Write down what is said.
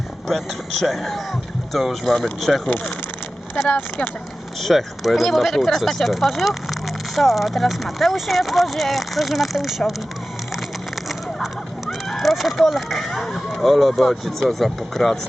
Petr Czech. To już mamy Czechów. Teraz Piotrek. Trzech, bo jeden na Nie, bo Piotrek teraz tacie półce stoi. otworzył. To teraz Mateusz mi otworzy, ja otworzę Mateuszowi. Proszę, Polak. Olo bodzi, co za pokractwo.